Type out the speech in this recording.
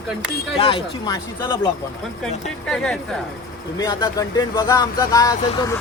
Content काय? त्या आईची माशी, चला ब्लॉग बनवा. पण कंटेंट काय घ्यायचा? तुम्ही आता कंटेंट बघा आमचा काय असेल तो.